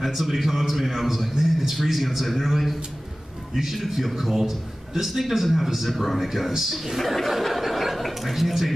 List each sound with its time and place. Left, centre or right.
0.0 s a man's voice: centre
7.2 s chuckle: centre